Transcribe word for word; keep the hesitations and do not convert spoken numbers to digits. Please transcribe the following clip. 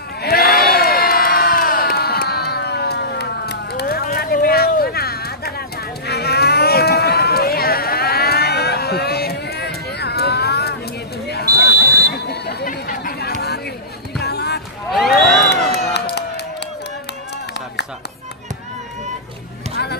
Bisa, bisa.